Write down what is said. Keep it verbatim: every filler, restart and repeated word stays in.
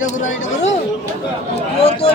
গরু, এটা গরু। তোর তো।